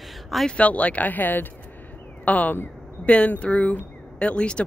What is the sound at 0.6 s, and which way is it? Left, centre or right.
Speech, left.